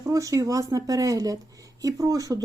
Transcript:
Запрошую вас на перегляд і прошу.